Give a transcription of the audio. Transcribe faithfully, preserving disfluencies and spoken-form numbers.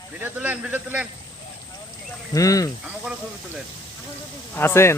Video তুলেন, video তুলেন। হুম। আমাকে ছবি তুলেন। আছেন।